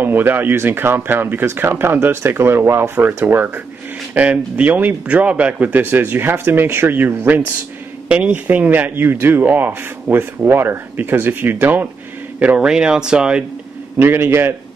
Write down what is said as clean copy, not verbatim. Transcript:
Without using compound, because compound does take a little while for it to work. And the only drawback with this is you have to make sure you rinse anything that you do off with water, because if you don't, it'll rain outside and you're going to get